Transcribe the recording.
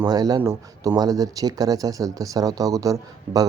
महिलांनो, तुम्हाला जर चेक करायचं असेल तर सर्वात अगोदर बघा.